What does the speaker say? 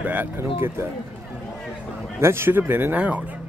Bat. I don't get that. That should have been an out.